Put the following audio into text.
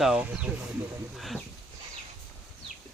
Daw.